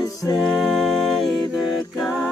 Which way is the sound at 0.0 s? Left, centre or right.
Left.